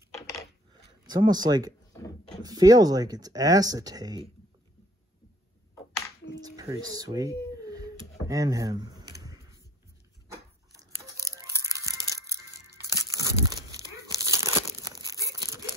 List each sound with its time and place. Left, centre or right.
1.0 s speech: centre
6.2 s a sound: centre
10.7 s tearing: centre
11.9 s music: centre
12.9 s crumpling: centre